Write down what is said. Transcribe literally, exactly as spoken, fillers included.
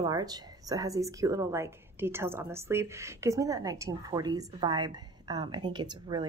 Large. So it has these cute little like details on the sleeve. Gives me that nineteen forties vibe. Um, I think it's really,